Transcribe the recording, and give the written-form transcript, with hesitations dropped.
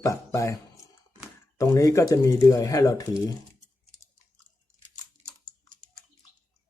ปักไป ตรงนี้ก็จะมีเดือยให้เราถือ